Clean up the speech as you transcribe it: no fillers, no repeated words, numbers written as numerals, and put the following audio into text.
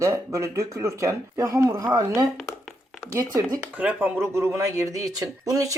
Böyle dökülürken bir hamur haline getirdik. Krep hamuru grubuna girdiği için. Bunun için